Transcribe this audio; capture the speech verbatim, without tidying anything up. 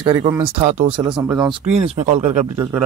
का रिक्वायरमेंट्स था तो seller number on screen, इसमें कॉल करके आप डिटेल्स वगैरह।